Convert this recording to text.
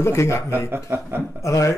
Looking at me, and I